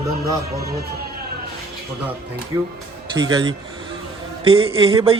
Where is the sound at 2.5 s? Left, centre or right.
Centre.